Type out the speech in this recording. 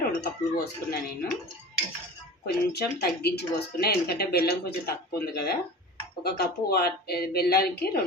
2 కప్పులు పోసుకున్నా నేను. కొంచెం తగ్గించి పోసుకున్నా, ఎందుకంటే బెల్లం కొంచెం తక్కువ ఉంది కదా. ఒక కప్పు బెల్లానికి 2.